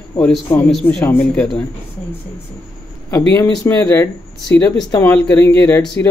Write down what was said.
और इसको हम इसमें शामिल कर रहे हैं। सही। अभी हम इसमें रेड सिरप इस्तेमाल करेंगे। Red syrup.